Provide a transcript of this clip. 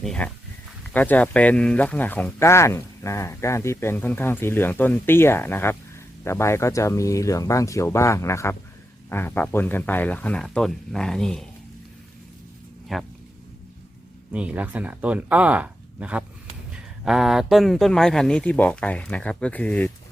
นี่ฮะ ก็จะเป็นลักษณะของก้านนะก้านที่เป็นค่อนข้างสีเหลืองต้นเตี้ยนะครับ แต่ใบก็จะมีเหลืองบ้างเขียวบ้างนะครับ ปะปนกันไปลักษณะต้นนะนี่ ครับ นี่ลักษณะต้น นะครับ ต้นไม้พันธุ์นี้ที่บอกไปนะครับก็คือ